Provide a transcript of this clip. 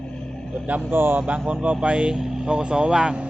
รถดำก็บางคนก็ไปธกสบ้าง